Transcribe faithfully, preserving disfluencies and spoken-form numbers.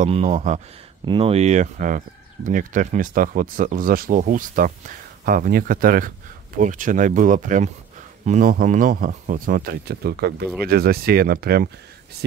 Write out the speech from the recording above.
Много. Ну и э, в некоторых местах вот взошло густо, а в некоторых порченой было прям много-много. Вот смотрите, тут как бы вроде засеяно прям.